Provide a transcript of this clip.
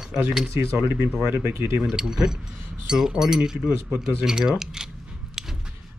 As you can see, it's already been provided by KTM in the toolkit. So all you need to do is put this in here.